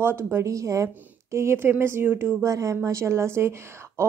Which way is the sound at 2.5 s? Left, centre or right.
Right.